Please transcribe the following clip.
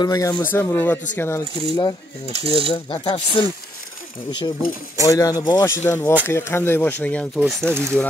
Ko'rmagan bo'lsa, Muruvvat Uz kanaliga kiringlar. Shu yerda batafsil o'sha bu oilani boshidan voqea qanday boshlangani to'g'risida videolar.